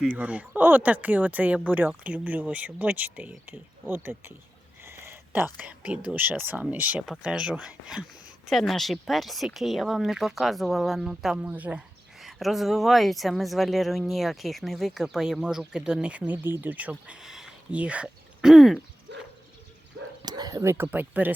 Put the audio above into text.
Горох. Отакий оце я буряк люблю. Ось, бачите, який? Отакий. Так, піду ще сам ще покажу. Це наші персики, я вам не показувала, ну там вже розвиваються. Ми з Валерою ніяк їх не викопаємо, руки до них не дійдуть, щоб їх викопати.